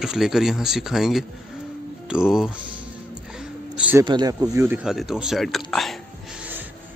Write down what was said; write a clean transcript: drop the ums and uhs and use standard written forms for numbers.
लेकर यहाँ से खाएंगे। तो उससे पहले आपको व्यू दिखा देता हूँ साइड का।